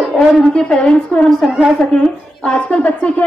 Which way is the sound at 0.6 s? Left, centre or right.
Centre.